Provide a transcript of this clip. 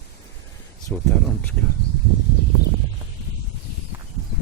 Złota rączka.